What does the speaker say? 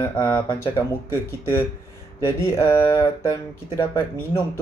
Pancar kat muka kita. Jadi time kita dapat minum tu.